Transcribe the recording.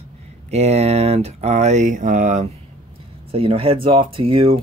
And I say, you know, heads off to you.